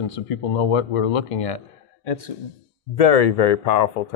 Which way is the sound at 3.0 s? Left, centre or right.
Left.